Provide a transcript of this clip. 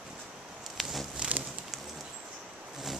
(no speech)